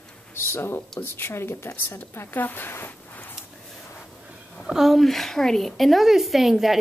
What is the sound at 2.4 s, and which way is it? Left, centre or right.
Speech, left.